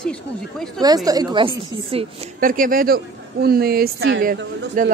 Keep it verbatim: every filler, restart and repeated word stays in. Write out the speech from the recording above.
Sì, scusi, questo, e Questo e questo, sì, sì, sì, perché vedo un stile Certo, lo della.